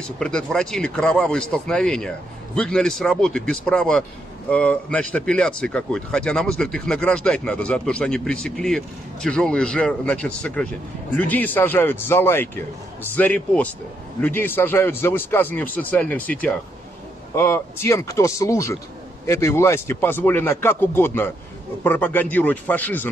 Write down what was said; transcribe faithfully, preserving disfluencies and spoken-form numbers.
Предотвратили кровавые столкновения, выгнали с работы без права, э, значит, апелляции какой-то. Хотя, на мой взгляд, их награждать надо за то, что они пресекли тяжелые же, значит, сокращения. Людей сажают за лайки, за репосты. Людей сажают за высказывания в социальных сетях. Э, тем, кто служит этой власти, позволено как угодно пропагандировать фашизм.